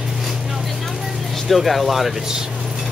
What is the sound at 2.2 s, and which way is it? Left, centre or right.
Vehicle, centre.